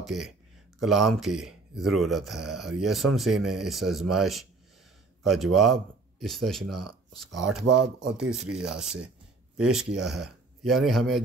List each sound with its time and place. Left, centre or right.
0.0 s a man's voice: centre
6.6 s speech: right
7.6 s speech: right
8.2 s speech: centre